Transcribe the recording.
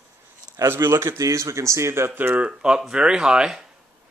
As we look at these, we can see that they're up very high.